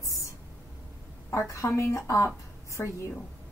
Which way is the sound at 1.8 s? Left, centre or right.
Left.